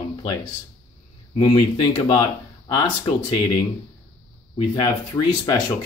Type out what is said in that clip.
Place. When we think about auscultating, we have three special